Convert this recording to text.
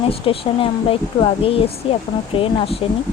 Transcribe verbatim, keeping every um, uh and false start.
স্টেশনে আমরা একটু আগেই এসেছি, এখনও ট্রেন আসেনি।